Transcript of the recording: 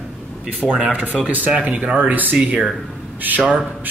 Before and after focus stack, and you can already see here, sharp,